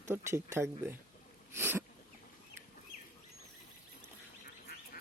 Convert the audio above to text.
ঠিক থাকবে।